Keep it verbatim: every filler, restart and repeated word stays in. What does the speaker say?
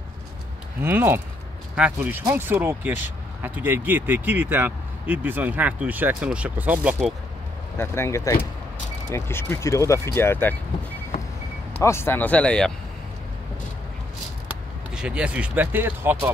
No, hátul is hangszórók, és hát ugye egy gé té kivitel, itt bizony hátul is elektromosak az ablakok, tehát rengeteg ilyen kis kütyüre odafigyeltek. Aztán az eleje. Itt is egy ezüst betét, hatalmas.